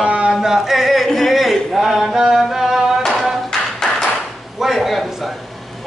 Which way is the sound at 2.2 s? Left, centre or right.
Centre.